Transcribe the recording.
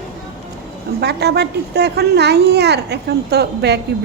বাটাবাটি তো এখন নাই আর, এখন তো ব্যাগই।